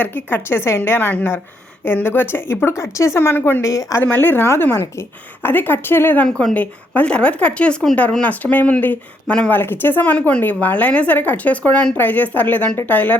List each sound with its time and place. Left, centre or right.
0.0 s a woman's voice: left
0.9 s a woman's voice: left
2.6 s speech: left
3.6 s speech: left
4.0 s a woman's voice: left
6.2 s speech: centre
6.5 s speech: left
8.2 s speech: left